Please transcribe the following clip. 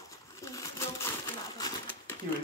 Io fortunato. Kiwi.